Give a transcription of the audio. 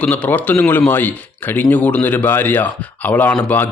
പ്രവർത്തനങ്ങളുമായി കഴിഞ്ഞുകൂടുന്നൊരു ഭാര്യ, അവളാണ് ഭാഗ്യ.